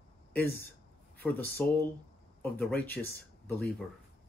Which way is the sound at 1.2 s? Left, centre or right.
Centre.